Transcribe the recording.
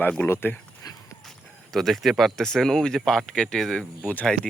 গুলোতে। তো দেখতে পারতেছেন ওই যে পাট কেটে বোঝাই দিয়ে।